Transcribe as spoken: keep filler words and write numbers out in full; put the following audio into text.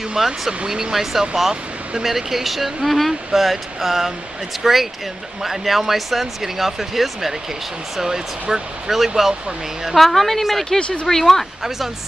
Few months of weaning myself off the medication, Mm-hmm. but um, it's great, and my, now my son's getting off of his medication, so it's worked really well for me. I'm Well, how many excited. Medications were you on? I was on.